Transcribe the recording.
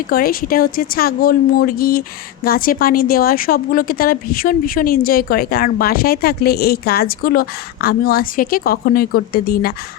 করে সেটা হচ্ছে ছাগল, মুরগি, গাছে পানি দেওয়া, সবগুলোকে তারা ভীষণ ভীষণ এনজয় করে। কারণ বাসায় থাকলে এই কাজগুলো আমি ওয়াসফিয়াকে কখনোই করতে দিই না।